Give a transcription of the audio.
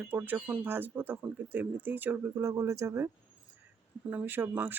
এরপর যখন ভাজবো তখন কিন্তু এমনিতেই চর্বিগুলো গলে যাবে। এখন আমি সব মাংস।